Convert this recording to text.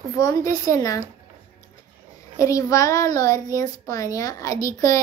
Vom desena rivala lor din Spania, adică.